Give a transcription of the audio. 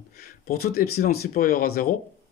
Pour tout epsilon supérieur à 0.